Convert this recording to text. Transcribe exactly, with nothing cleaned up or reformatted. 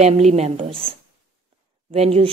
Family members. When you